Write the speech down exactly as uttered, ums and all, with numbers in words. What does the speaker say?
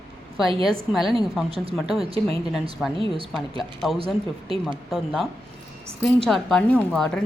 Five இயர்ஸ்க்கு மேலே நீங்கள் ஃபங்க்ஷன்ஸ் மட்டும் வச்சு மெயின்டெனன்ஸ் பண்ணி யூஸ் பண்ணிக்கலாம். தௌசண்ட் ஃபிஃப்டி மட்டும்தான். ஸ்க்ரீன்ஷாட் பண்ணி உங்கள் ஆர்டர்.